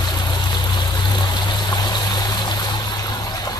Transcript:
(no speech)